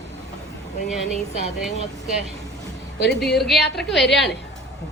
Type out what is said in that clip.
അപ്പൊ ഞാൻ ഈ സാധനങ്ങളൊക്കെ ഒരു ദീർഘയാത്രക്ക് വരികയാണ്.